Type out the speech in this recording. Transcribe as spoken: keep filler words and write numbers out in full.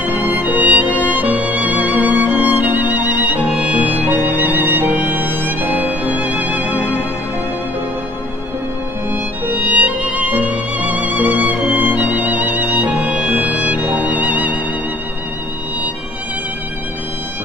(no speech)